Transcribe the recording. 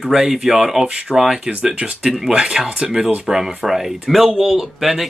Graveyard of strikers that just didn't work out at Middlesbrough, I'm afraid. Millwall, Benik